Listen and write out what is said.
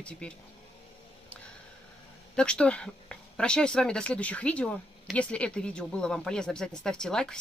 Теперь. Так что прощаюсь с вами до следующих видео. Если это видео было вам полезно, обязательно ставьте лайк.